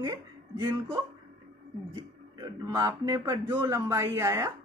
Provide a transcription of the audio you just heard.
जिनको मापने पर जो लंबाई आया।